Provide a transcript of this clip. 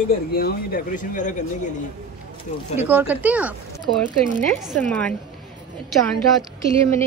घर गया हूँ ये डेकोरेशन वगैरह करने के लिए, तो डेकोर करते हैं आप? डेकोर करना है सामान चांद रात के लिए मैंने।